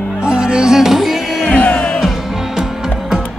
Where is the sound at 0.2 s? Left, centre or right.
Right.